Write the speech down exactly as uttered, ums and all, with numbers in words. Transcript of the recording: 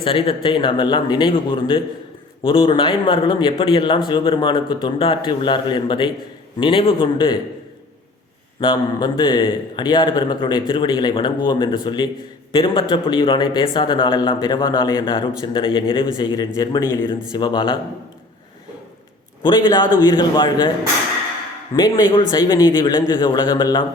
சரிதத்தை நாம் எல்லாம் நினைவு கூர்ந்து ஒரு ஒரு நாயன்மார்களும் எப்படியெல்லாம் சிவபெருமானுக்கு தொண்டாற்றி உள்ளார்கள் என்பதை நினைவு கொண்டு நாம் வந்து அடியாறு பெருமக்களுடைய திருவடிகளை வணங்குவோம் என்று சொல்லி பெரும்பற்ற புலியூரானை பேசாத நாளெல்லாம் பிறவா நாளே என்ற அருட்சிந்தனையை நிறைவு செய்கிறேன். ஜெர்மனியில் இருந்து சிவபாலா. குறைவில்லாத உயிர்கள் வாழ்க, மேன்மைகுள் சைவ நீதி விளங்குக உலகமெல்லாம்.